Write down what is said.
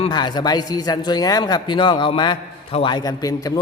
ผ้าสบายสีสันสวยงามครับพี่น้องเอามาถวายกันเป็นจำนวน